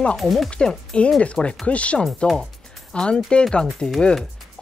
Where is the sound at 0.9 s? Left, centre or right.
Left.